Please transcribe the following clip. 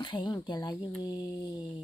Khẽ thì là gì.